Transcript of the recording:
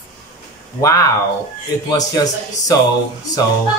Wow, it was just so, so